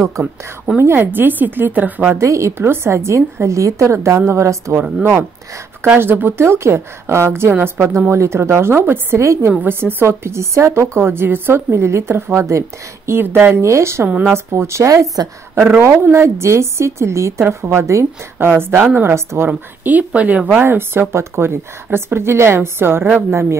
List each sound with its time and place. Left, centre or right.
0.7 s speech: right
2.1 s a woman's voice: right
5.9 s a woman's voice: right
9.2 s a woman's voice: right
9.5 s a woman's voice: right
15.5 s a woman's voice: right
20.6 s a woman's voice: right